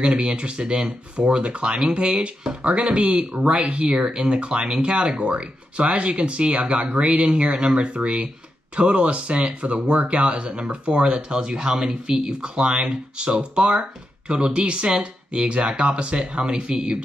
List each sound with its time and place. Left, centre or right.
0.0 s speech: right
3.9 s speech: right